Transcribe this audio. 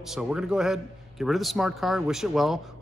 So we're gonna go ahead, get rid of the smart car, wish it well.